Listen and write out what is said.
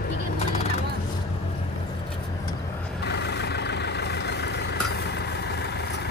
이게 멀리 나와.